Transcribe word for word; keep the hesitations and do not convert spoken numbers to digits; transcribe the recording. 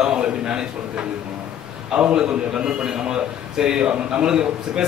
அவங்களை எப்படி மேனேஜ் பண்ண தெரிஞ்சுக்கணும். அவங்கள கொஞ்சம் கன்வெர்ட் பண்ணி நம்ம சரி அவங்க நம்மளுக்கு பேச.